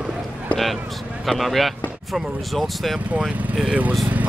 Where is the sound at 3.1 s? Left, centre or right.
Right.